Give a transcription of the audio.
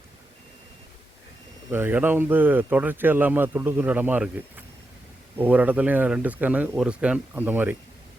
இப்போ இடம் வந்து தொடர்ச்சியாக இல்லாமல் துண்டு துண்டு இடமா இருக்குது. ஒவ்வொரு இடத்துலையும் 2 ஸ்கேனு, ஒரு ஸ்கேன் அந்த மாதிரி.